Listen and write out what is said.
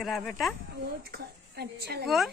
रहा बेटा? बहुत अच्छा लग रहा है।